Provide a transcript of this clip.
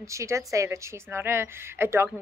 And she did say that she's not a dog.